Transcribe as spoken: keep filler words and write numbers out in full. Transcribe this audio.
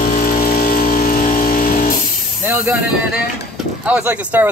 Nail gun it in. I always like to start with